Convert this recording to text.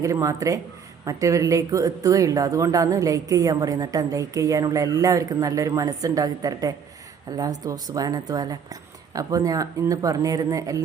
മാത്രമേ മറ്റവരിലേക്ക് എത്തുകയുള്ളൂ. അതുകൊണ്ടാണ് ലൈക്ക് ചെയ്യാൻ പറയുന്നത് കേട്ടോ. ലൈക്ക് ചെയ്യാനുള്ള എല്ലാവർക്കും നല്ലൊരു മനസ്സുണ്ടാക്കി തരട്ടെ അല്ലാഹു സുബ്ഹാനഹു വ തആല. അപ്പോൾ ഞാൻ ഇന്ന് പറഞ്ഞു തരുന്ന.